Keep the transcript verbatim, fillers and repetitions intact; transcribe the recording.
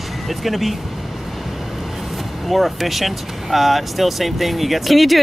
It's gonna be more efficient. Uh, still same thing. You get. Can you do